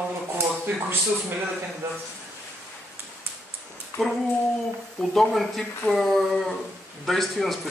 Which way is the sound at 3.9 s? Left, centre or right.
Left.